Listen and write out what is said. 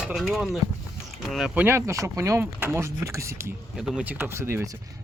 Распространенных. Понятно, що по ньому можуть бути косяки. Я думаю, TikTok все дивиться.